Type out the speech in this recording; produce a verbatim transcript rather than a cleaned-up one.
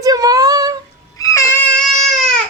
মা।